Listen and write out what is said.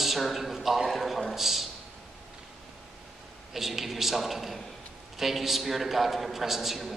Serve you with all of their hearts as you give yourself to them. Thank you, Spirit of God, for your presence here with